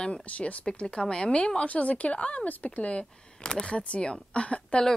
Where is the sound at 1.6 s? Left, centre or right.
Left.